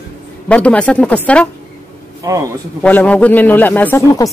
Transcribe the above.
برضو مقاسات مكسرة؟ آه مقاسات. ولا موجود منه؟ لا مقاسات مكسرة.